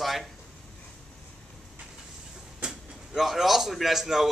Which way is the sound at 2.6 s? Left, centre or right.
Centre.